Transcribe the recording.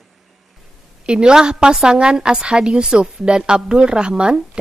Inilah pasangan Ashadi Yusuf dan Abdul Rahman.